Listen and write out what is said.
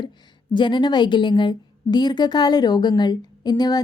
ജനന വൈകല്യങ്ങൾ, ദീർഘകാല രോഗങ്ങൾ എന്നിവ.